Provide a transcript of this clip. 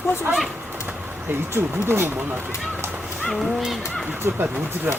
이쪽을 묻어놓으면 아주 이쪽까지 오지를.